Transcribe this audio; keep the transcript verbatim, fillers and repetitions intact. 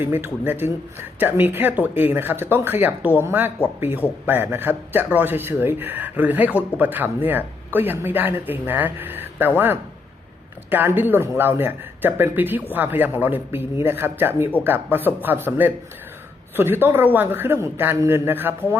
เมถุนเนี่ยจึงจะมีแค่ตัวเองนะครับ จะต้องขยับตัวมากกว่าปี หกแปด นะครับ จะรอเฉยๆ หรือให้คนอุปถัมภ์เนี่ยก็ยังไม่ได้นั่นเองนะ แต่ว่าการดิ้นรนของเราเนี่ยจะเป็นปีที่ความพยายามของเราในปีนี้นะครับ จะมีโอกาสประสบความสำเร็จ ส่วนที่ต้องระวังก็คือเรื่องของการเงินนะครับ เพราะว่า